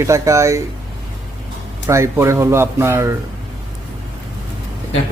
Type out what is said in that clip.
টাকায় প্রায় পরে হলো আপনার।